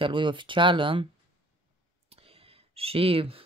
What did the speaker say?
Lui oficială și